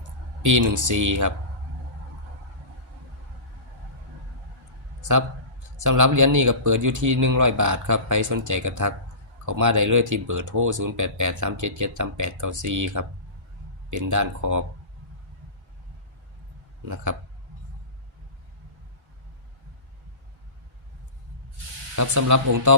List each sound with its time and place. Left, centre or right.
0.4 s speech: right
4.9 s a sound: right
5.7 s speech: right
16.9 s speech: right
21.9 s speech: right